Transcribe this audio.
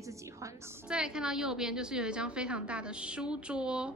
自己换。再来看到右边，就是有一张非常大的书桌。